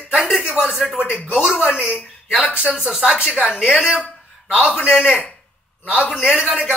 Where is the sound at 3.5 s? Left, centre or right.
Centre.